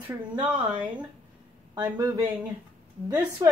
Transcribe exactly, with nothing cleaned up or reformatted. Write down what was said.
Through nine, I'm moving this way.